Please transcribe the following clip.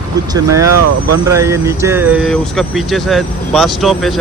कुछ नया बन रहा है ये नीचे, उसका पीछे शायद बस स्टॉप है।